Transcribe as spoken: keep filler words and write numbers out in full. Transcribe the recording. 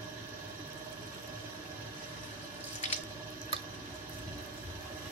(no speech)